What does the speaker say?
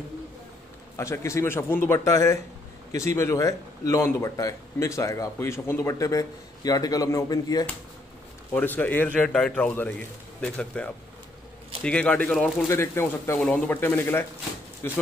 अच्छा, किसी में शफून दुपट्टा है, किसी में जो है लॉन दुपट्टा है, मिक्स आएगा आपको। ये शफून दुपट्टे पे ये आर्टिकल हमने ओपन किया है और इसका air jet die trouser है, ये देख सकते हैं आप। ठीक है, एक आर्टिकल और खोल के देखते हैं, हो सकता है वो लॉन दुपट्टे में निकला है। जिसमें।